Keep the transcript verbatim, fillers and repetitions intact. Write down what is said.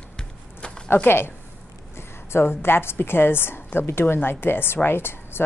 Okay, so that's because they'll be doing like this, right? So